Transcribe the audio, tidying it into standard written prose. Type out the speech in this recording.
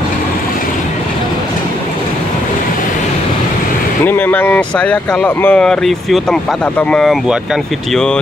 Ini memang saya kalau mereview tempat atau membuatkan video